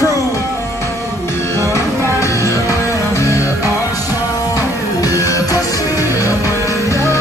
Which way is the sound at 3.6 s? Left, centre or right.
Right.